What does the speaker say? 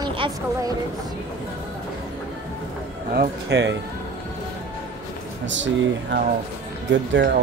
Escalators. Okay. Let's see how good their